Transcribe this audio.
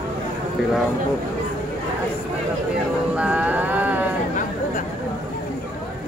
Di lampu. Astagfirullah.